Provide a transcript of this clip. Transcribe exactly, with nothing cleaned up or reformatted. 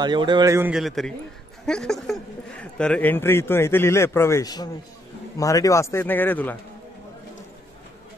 एवढ्या वेळा येऊन गेले तरी. तर एंट्री इथून, इथे लिहिलंय प्रवेश. मराठी वाचता येत नाही का रे तुला?